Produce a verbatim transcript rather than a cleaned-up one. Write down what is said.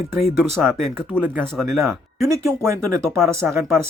Traidor sa atin, katulad nga sa kanila. Unique yung kwento nito para sa akin, para.